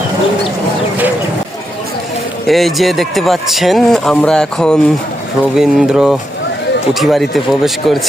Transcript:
এই যে দেখতে পাচ্ছেন, আমরা এখন রবীন্দ্র কুঠিবাড়িতে প্রবেশ করছি।